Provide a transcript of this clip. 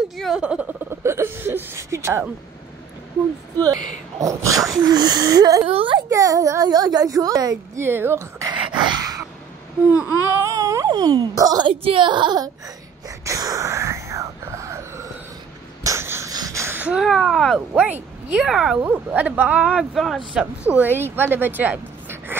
Wait, yeah.